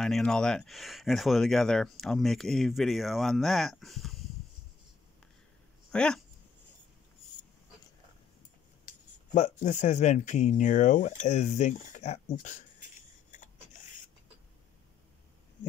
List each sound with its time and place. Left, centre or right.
0.0 s speech: centre
5.9 s speech: centre
9.3 s speech: left